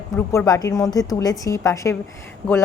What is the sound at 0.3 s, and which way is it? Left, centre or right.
A woman's voice, centre.